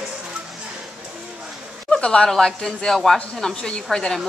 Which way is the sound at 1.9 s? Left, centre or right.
Centre.